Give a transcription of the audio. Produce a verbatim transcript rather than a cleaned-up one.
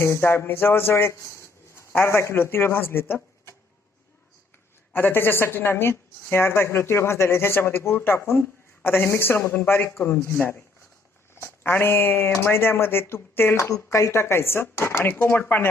हे डाळ मी जवळजवळ एक अर्धा किलो तीळ भाजले. तर आता त्याच्यासाठी ना मी हे अर्धा किलो तीळ भाजलेले, ह्याच्यामध्ये गूळ टाकून आता हे मिक्सरमधून बारीक करून घेणार आहे. आणि मैद्यामध्ये तूप, तेल, तूप काही टाकायचं आणि कोमट पाण्या.